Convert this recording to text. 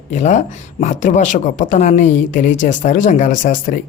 ఇలా మాతృభాష గొప్పతనాన్ని తెలియజేస్తారు జంఘాల శాస్త్రి.